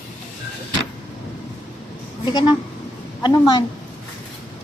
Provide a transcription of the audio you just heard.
Halika na. Ano man?